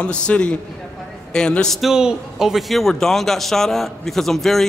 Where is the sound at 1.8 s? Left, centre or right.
Centre.